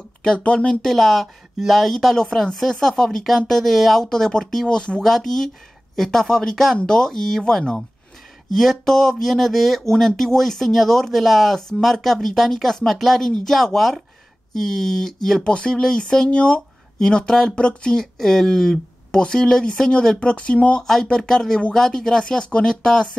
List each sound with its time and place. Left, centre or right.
0.2 s speech: centre
0.8 s speech: centre
5.0 s speech: centre; by 20.8 s left
20.8 s speech: centre